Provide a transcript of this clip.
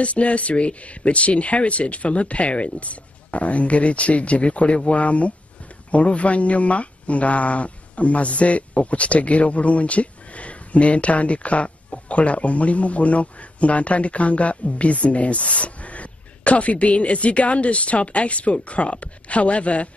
Nursery, which she inherited from her parents. Engeri ki gye bikolebwamu. Oluvannyuma nga maze okukitegeera obulungi, ne ntandika okukola omulimu guno nga ntandika nga bizinesi. Coffee bean is Uganda's top export crop. However,